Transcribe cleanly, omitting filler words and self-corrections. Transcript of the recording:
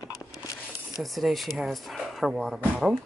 So today she has her water bottle.